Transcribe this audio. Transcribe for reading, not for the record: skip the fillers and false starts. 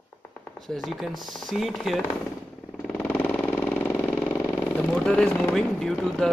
So as you can see it here, the motor is moving due to the